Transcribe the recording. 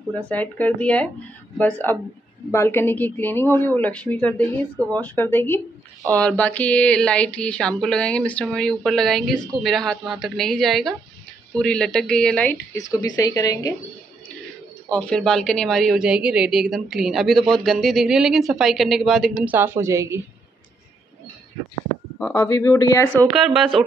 पूरा सेट कर दिया है। बस अब बालकनी की क्लीनिंग होगी, वो लक्ष्मी कर देगी, इसको वॉश कर देगी। और बाकी ये लाइट ये शाम को लगाएंगे, मिस्टर मणि ऊपर लगाएंगे इसको, मेरा हाथ वहाँ तक नहीं जाएगा, पूरी लटक गई है लाइट, इसको भी सही करेंगे। और फिर बालकनी हमारी हो जाएगी रेडी, एकदम क्लीन। अभी तो बहुत गंदी दिख रही है, लेकिन सफाई करने के बाद एकदम साफ़ हो जाएगी। और अभी भी उठ गया है सोकर, बस।